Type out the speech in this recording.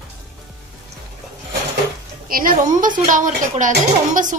எண்ணெய் ரொம்ப சூடாகவும் இருக்கக்கூடாது, ரொம்ப